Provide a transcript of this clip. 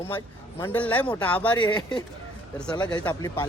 Much. मंडळ लय मोठा आभारी आहे. तर चला गाईज, आपली पाल.